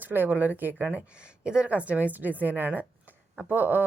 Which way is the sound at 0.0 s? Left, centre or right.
Right.